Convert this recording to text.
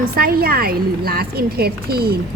ำไส้ใหญ่หรือ large intestine.